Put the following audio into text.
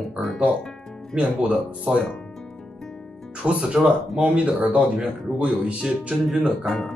耳道、面部的瘙痒。除此之外，猫咪的耳道里面如果有一些真菌的感染，